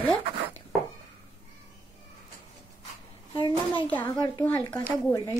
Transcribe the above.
और ना मैं क्या करती हूँ, हल्का सा गोल्डन।